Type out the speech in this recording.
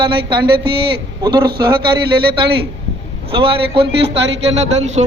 नाईक तांडेती उंदूर सहकारी लेलेताणी सवार 29 तारीखेन दन।